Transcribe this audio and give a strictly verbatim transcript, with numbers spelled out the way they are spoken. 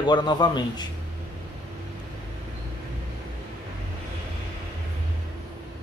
Agora novamente.